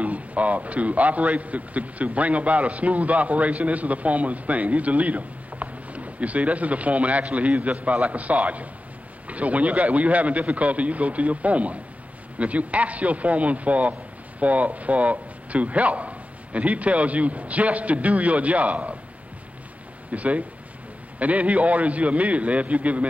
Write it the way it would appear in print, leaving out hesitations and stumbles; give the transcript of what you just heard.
To operate, to bring about a smooth operation. This is the foreman's thing. He's the leader. You see, this is the foreman. Actually, he's just about like a sergeant. So when you're having difficulty, you go to your foreman. And if you ask your foreman to help, and he tells you just to do your job, you see, and then he orders you immediately if you give him